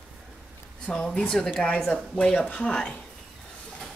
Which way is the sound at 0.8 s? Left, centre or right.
Centre.